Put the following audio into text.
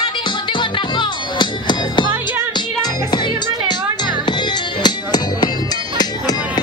Nadie contigo atracó. Oye, mira que soy una leona.